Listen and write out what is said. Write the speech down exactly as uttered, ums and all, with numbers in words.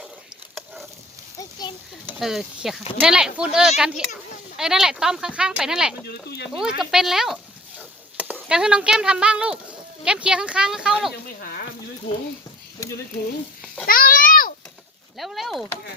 เออเคลียร์ค่ะนั่นแหละปูนเออกันที่เออนั่นแหละต้อมข้างๆไปนั่นแหละ มันอยู่ในตู้เย็น อุ้ยก็เป็นแล้ว กันให้น้องแก้มทำบ้างลูก แก้มเคลียร์ข้างๆให้เข้าลูก ยังไม่หา มันอยู่ในถุง มันอยู่ในถุง เร็วเร็ว เร็วเร็ว